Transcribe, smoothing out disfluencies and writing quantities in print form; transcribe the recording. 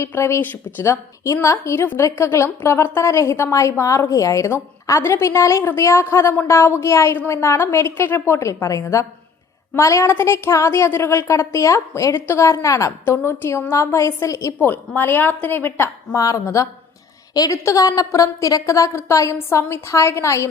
പ്രവേശിപ്പിച്ചത്. ഇന്ന് ഇരു വൃക്കകളും പ്രവർത്തനരഹിതമായി മാറുകയായിരുന്നു. അതിനു പിന്നാലെ ഹൃദയാഘാതമുണ്ടാവുകയായിരുന്നു എന്നാണ് മെഡിക്കൽ റിപ്പോർട്ടിൽ പറയുന്നത്. മലയാളത്തിന്റെ ഖ്യാതി അതിരുകൾ കടത്തിയ എഴുത്തുകാരനാണ് 91-ാം വയസ്സിൽ ഇപ്പോൾ മലയാളത്തിനെ വിട്ട് മാറുന്നത്. എഴുത്തുകാരനപ്പുറം തിരക്കഥാകൃത്തായും സംവിധായകനായും.